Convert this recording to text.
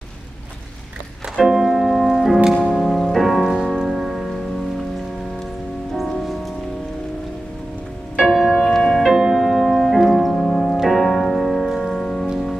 (no speech)